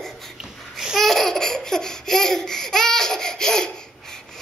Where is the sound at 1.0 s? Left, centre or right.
Centre.